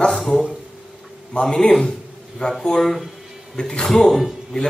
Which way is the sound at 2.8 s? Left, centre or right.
Centre.